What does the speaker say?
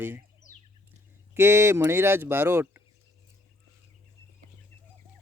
કે મણિરાજ બારોટ.